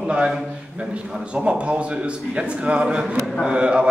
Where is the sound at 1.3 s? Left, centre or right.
Right.